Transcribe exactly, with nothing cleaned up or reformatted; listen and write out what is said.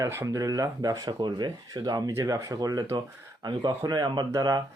আলহামদুলিল্লাহ ব্যবসা করবে। শুধু আমি যে ব্যবসা করলে তো আমি কখনোই আমার দ্বারা।